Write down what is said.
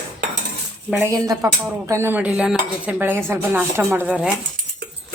ಬೆಳಗ್ಗೆಯಿಂದ ಪಾಪ ಅವ್ರು ಊಟನೇ ಮಾಡಿಲ್ಲ. ನಮ್ಮ ಜೊತೆ ಬೆಳಗ್ಗೆ ಸ್ವಲ್ಪ ನಾಷ್ಟ ಮಾಡಿದವ್ರೆ.